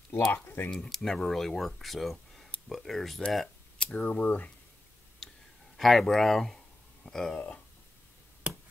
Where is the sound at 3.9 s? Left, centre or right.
Left.